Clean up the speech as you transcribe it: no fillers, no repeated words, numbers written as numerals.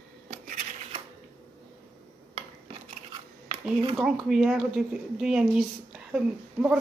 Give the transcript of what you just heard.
Une grande cuillère de anis.